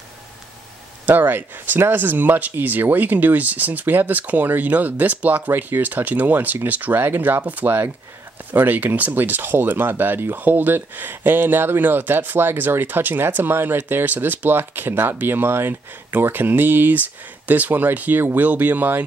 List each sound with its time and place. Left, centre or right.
1.0 s speech: right